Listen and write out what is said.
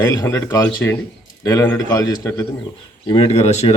Dial 100 call చేయండి. Dial 100 call చేసినట్లయితే మేము ఇమీడియట్గా రష్ చేయడం.